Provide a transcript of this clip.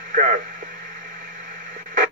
Go.